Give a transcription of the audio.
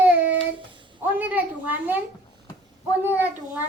오늘의 동화는.